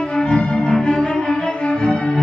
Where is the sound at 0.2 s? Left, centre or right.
Centre.